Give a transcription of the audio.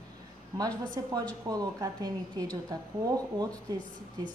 Mas você pode colocar TNT de outra cor, outro tecido.